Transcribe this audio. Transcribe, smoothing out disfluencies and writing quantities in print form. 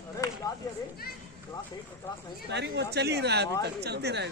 अरे हिला दिया रे, क्लास 8 क्लास 9 वो चल ही रहा है अभी तक, चलते रहे।